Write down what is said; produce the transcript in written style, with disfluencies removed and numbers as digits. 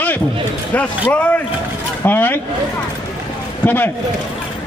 Bible. That's right. All right. Come back.